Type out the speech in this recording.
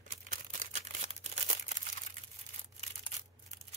(no speech)